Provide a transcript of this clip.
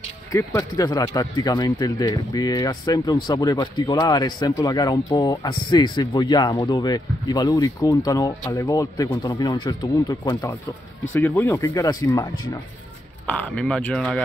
Che partita sarà tatticamente il derby? Ha sempre un sapore particolare, è sempre una gara un po' a sé, se vogliamo, dove i valori contano alle volte, contano fino a un certo punto e quant'altro. Mister Iervolino, che gara si immagina? Ah, mi immagino una gara.